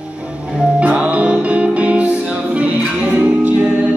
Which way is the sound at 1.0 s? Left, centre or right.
Right.